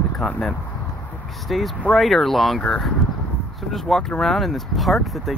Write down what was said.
The continent stays brighter longer. So I'm just walking around in this park that they